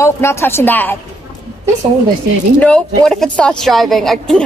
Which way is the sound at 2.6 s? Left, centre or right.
Centre.